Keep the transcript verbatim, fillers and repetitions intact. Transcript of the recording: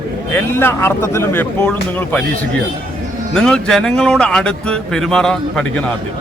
എല്ലാ അർത്ഥത്തിലും എപ്പോഴും നിങ്ങൾ പരീക്ഷിക്കുകയാണ്. നിങ്ങൾ ജനങ്ങളോട് അടുത്ത് പെരുമാറാൻ പഠിക്കണം ആദ്യം.